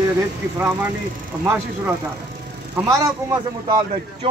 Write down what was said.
रिज़्क़ की फरावानी और माशी सूरत है। हमारा हुकूमत से मुतालबा।